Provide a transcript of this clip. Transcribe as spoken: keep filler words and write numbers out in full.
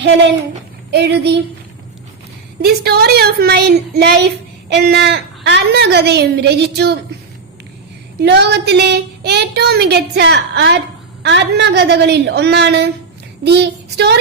Helen എഴുതി. The Story of My Life എന്ന ആത്മകഥയും രചിച്ചു. ലോകത്തിലെ ഏറ്റവും മികച്ച ആത്മകഥകളിൽ ഒന്നാണ് the story.